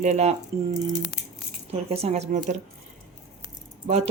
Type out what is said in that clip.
आपल्याला थोडक्यात सांगायचं म्हणलं तर.